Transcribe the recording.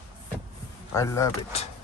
I love it.